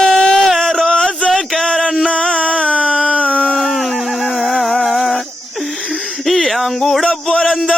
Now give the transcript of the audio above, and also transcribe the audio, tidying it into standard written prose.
ரோசக்காரண்ணா, என் கூட பிறந்த.